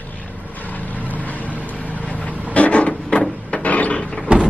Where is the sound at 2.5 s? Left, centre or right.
Left.